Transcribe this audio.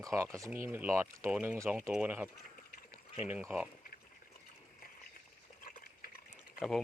คอกก็จะมีหลอดตัวหนึ่งสองตัวนะครับ ในหนึ่งคอก ครับผม.